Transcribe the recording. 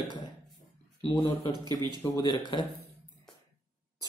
रखा है मून और अर्थ के बीच में, वो दे रखा है।